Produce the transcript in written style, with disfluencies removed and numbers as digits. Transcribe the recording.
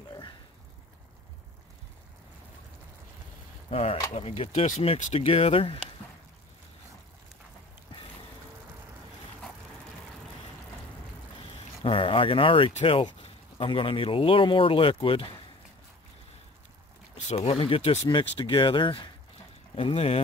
There. All right, let me get this mixed together. All right, I can already tell I'm going to need a little more liquid. So let me get this mixed together, and then